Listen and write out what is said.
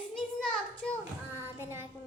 Biz ne yapacağız? Aa, benim aklıma.